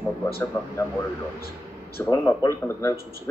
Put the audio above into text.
Του ΑΣΕΠ να έχουν μια μόριο υλότητας. Συμφωνούμε απόλυτα με την έκδοση του ψηφίσματος.